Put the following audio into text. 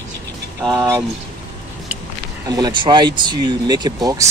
I'm gonna try to make a box.